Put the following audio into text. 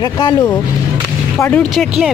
రకాలు పడుడు చెట్లే.